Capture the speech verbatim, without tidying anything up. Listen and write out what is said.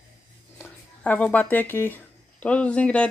Aí eu vou bater aqui todos os ingredientes.